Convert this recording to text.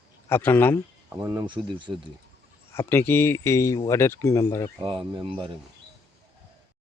আপনার নাম? আমার নাম সুধীর চৌধুরী। আপনি কি এই ওয়ার্ডের কি মেম্বার? হ্যাঁ, মেম্বার আমি।